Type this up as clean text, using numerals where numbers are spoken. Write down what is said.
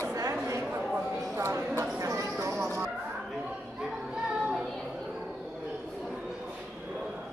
Це nekakva pišavina.